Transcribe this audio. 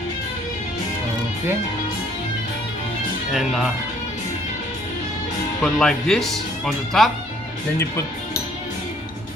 Okay. And put like this on the top. Then you put.